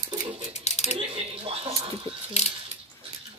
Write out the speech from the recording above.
Stupid thing.